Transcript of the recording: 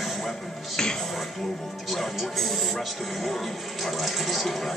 Weapons are a global threat. Start working with the rest of the world.